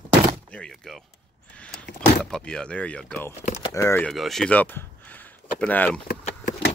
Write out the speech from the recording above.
There you go. Pop that puppy out. There you go. There you go. She's up. Up and at 'em.